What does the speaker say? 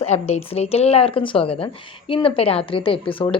അപ്ഡേറ്റ്സിലേക്ക് എല്ലാവർക്കും സ്വാഗതം. ഇന്നിപ്പോൾ രാത്രിയത്തെ എപ്പിസോഡ്.